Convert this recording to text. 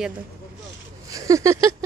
Еду.